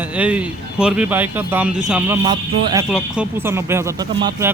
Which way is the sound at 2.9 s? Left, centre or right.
Centre.